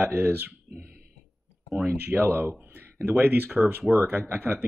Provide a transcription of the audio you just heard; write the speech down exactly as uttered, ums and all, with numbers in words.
Is orange yellow. And the way these curves work, I, I kind of think.